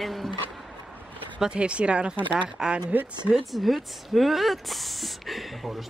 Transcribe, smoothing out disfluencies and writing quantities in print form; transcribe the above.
En wat heeft Cyrano vandaag aan? Huts, huts, huts, huts.